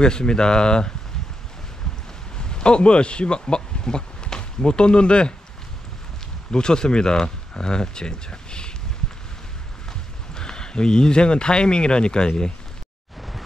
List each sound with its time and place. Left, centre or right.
0.0 s speech: left
2.3 s speech: left
6.5 s speech: centre
10.3 s speech: centre